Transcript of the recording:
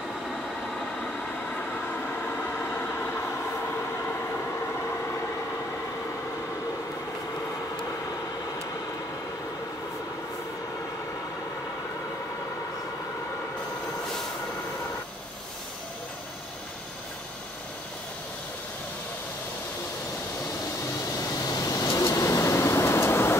(no speech)